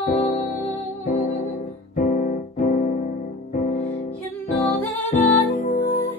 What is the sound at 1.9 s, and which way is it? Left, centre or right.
Piano, left.